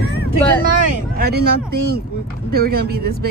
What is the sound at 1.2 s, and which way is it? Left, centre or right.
Speech, right.